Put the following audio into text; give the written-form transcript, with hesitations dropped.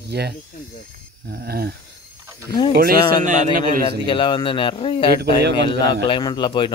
ஐயா. வந்து நிறைய வீட்டுக்குள்ளேயே எல்லா கிளைமேட்டில் போயிட்டு.